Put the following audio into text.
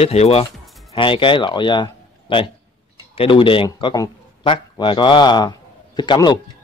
Giới thiệu hai cái loại đây, cái đuôi đèn có công tắc và có phích cắm luôn.